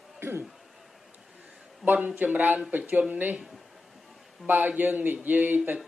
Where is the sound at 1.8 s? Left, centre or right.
Right.